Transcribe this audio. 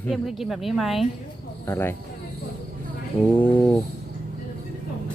เอ็มเคยกินแบบนี้ไหม อะไร โอ้